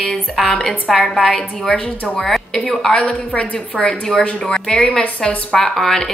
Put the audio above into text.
Is inspired by Dior J'adore. If you are looking for a dupe for Dior J'adore, very much so spot on.